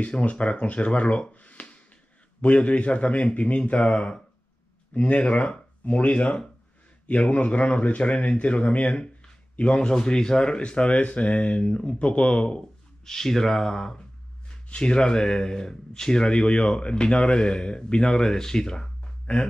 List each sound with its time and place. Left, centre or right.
0.0 s speech: left
1.3 s a sound: left
2.4 s speech: left
13.0 s speech: centre